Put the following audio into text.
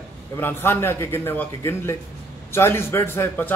इमरान खान ने आके गिनने, वो आके गिन ले। 40 बेड्स है, 50।